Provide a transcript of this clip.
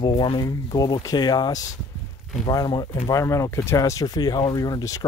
Warming, global chaos, environmental catastrophe, however you want to describe.